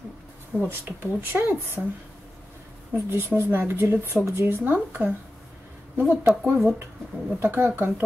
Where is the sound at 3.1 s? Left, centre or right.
Right.